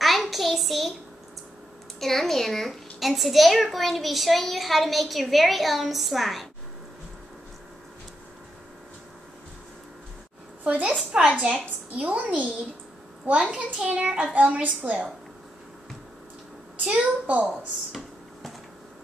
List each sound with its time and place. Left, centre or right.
0.0 s a sound: centre
2.0 s a child's voice: centre
10.6 s a woman's voice: right
16.7 s a child's voice: right